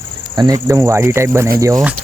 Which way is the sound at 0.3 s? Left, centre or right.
Centre.